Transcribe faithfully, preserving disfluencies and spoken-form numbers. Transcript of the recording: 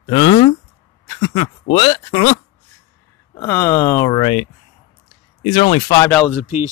Huh? What? Huh? All right. These are only five dollars a piece.